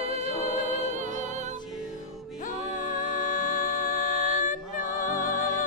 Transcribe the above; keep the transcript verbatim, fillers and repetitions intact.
And